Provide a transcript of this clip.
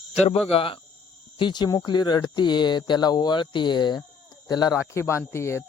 तर बघा, ती चिमुकली रडतीये, त्याला ओवाळतीये, त्याला राखी बांधतीये.